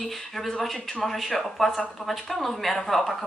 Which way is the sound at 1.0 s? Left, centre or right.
Centre.